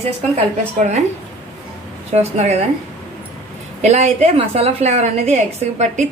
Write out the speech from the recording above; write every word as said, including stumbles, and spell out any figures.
వేసేసుకొని కలిపేసుకోవడమే. చూస్తున్నారు కదా, ఇలా అయితే మసాలా ఫ్లేవర్ అనేది ఎగ్స్కి పట్టి.